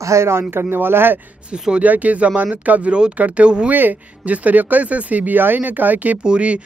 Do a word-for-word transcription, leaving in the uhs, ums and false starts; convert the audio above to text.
हैरान करने वाला है। सिसोदिया की जमानत का विरोध करते हुए जिस तरीके से C B I ने कहा कि पूरी।